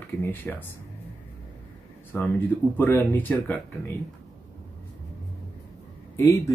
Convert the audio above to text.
নিয়ে সে আছে। সো আমি যদি উপরে আর নিচের কার্ডটা নিই, এই দুই।